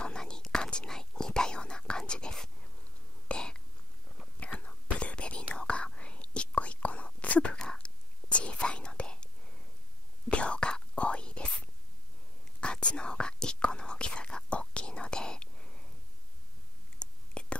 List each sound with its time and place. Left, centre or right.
0.0 s whispering: centre
10.3 s whispering: centre
17.0 s whispering: centre